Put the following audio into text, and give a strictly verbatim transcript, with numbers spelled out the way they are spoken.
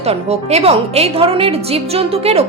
হোক এবং এই ধরনের জীবজন্তুকে।